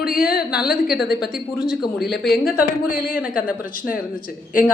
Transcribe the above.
நல்லது கெட்டதை பற்றி புரிஞ்சுக்க முடியல. இப்போ எங்கள் தலைமுறையிலேயே எனக்கு அந்த பிரச்சனை இருந்துச்சு. எங்கள்